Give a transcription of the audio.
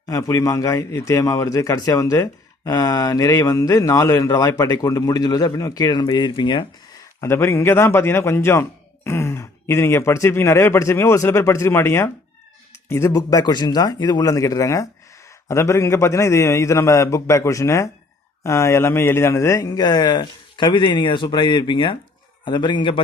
புளிமாங்காய், தேமா வருது. கடைசியாக வந்து நிறை வந்து 4 என்ற வாய்ப்பாட்டை கொண்டு முடிந்துள்ளது அப்படின்னு கீழே நம்ம எழுதியிருப்பீங்க. அந்த பிறகு இங்கே தான் பார்த்தீங்கன்னா கொஞ்சம் இது நீங்கள் படிச்சிருப்பீங்க, நிறைய பேர் படிச்சிருப்பீங்க, ஒரு சில பேர் படிச்சிருக்க மாட்டீங்க. இது book back question தான், இது உள்ளே வந்து கேட்டுருக்காங்க. அதன் பிறகு இங்கே பார்த்தீங்கன்னா இது நம்ம book back question எல்லாமே எளிதானது. இங்கே கவிதை நீங்கள் சூப்பராக எழுதியிருப்பீங்க. அதன் பிறகு இங்கே.